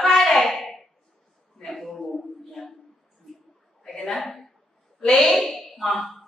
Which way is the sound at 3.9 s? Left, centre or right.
Centre.